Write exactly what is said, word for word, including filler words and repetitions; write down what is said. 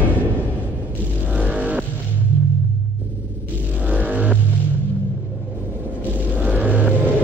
(no speech)